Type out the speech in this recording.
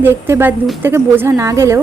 দেখতে বা দূর থেকে বোঝা না গেলেও।